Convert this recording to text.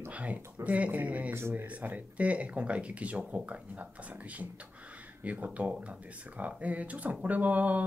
はい。で、上映されて、今回劇場公開になった作品ということなんですが、ジョーさん、これは